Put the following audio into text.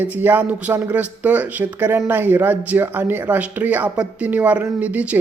या नुकसानग्रस्त शेतकऱ्यांनाही राज्य आणि राष्ट्रीय आपत्ती निवारण निधीचे.